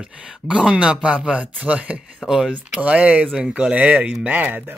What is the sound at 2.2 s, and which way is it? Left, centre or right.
Speech, centre.